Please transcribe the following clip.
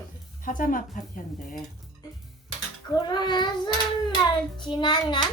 파자마 파티 한대. 그러면 수요일 날 지나면?